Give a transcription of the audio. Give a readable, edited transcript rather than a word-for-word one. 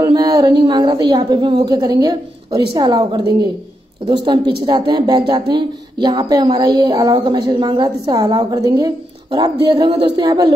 में रनिंग मांग रहा था, यहाँ पे भी हम ओके करेंगे और इसे अलाउ कर देंगे। तो दोस्तों हम पीछे जाते हैं, बैक जाते हैं। यहाँ पे हमारा ये अलाउ का मैसेज मांग रहा था, इसे अलाउ कर देंगे। और आप देख रहे होंगे दोस्तों यहाँ पर।